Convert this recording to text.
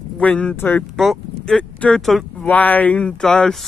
Windy, but it didn't rain though.